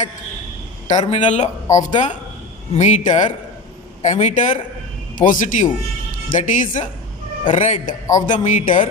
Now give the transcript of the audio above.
Terminal of the meter, emitter positive, that is red of the meter.